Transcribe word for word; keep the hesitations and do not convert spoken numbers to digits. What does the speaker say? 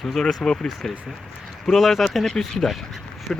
Orası Vapur İskelesi. Buralar zaten hep Üsküdar. Şurada.